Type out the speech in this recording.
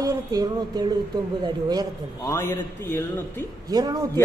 1279 அடி உயரத்தில். 1700 200.